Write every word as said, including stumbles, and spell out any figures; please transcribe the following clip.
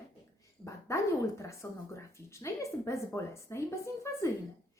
Badanie ultrasonograficzne jest bezbolesne i bezinwazyjne.